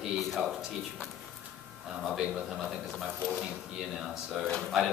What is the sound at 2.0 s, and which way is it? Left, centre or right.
Speech, centre.